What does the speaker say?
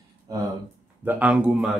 The angle match.